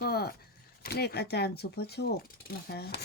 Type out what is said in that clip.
ก็ เลขอาจารย์สุภโชคนะคะ